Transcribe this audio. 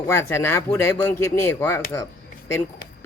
วาสนาผู้ใดเบิ่งคลิปนี้ขอเป็น